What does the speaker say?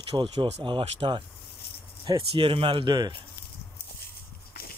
Kol-kos ağaclar heç yeriməli deyil.